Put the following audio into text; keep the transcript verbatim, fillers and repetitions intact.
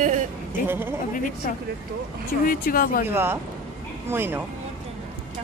え、あ、ビビった。ちふゆ違うバージョン。次はもういいの？